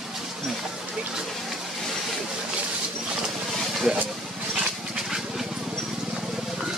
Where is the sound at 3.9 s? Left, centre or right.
Centre.